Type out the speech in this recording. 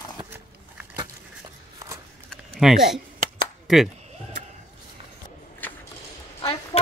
Nice. Good. Good.